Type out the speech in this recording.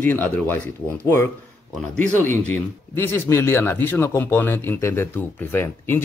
Otherwise it won't work. On a diesel engine, this is merely an additional component intended to prevent engine.